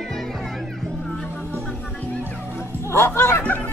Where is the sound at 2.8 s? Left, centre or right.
Left.